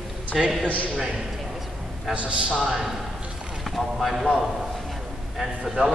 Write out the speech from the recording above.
Take this ring as a sign of my love and fidelity.